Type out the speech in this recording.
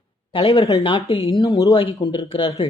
தலைவர்கள் நாட்டில் இன்னும் உருவாகி கொண்டிருக்கிறார்கள்.